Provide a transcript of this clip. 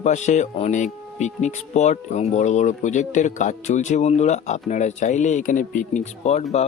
পাশে অনেক picnic spot এবং বড় বড় প্রজেক্টের কাজ চলছে বন্ধুরা। আপনারা চাইলে এখানে পিকনিক স্পট বা